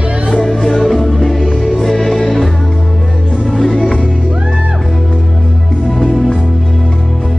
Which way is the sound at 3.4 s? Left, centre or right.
Centre.